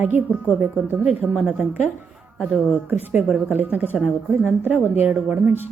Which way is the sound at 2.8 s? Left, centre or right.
Right.